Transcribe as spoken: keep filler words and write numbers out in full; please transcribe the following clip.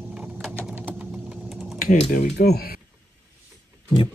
Okay, there we go. Yep.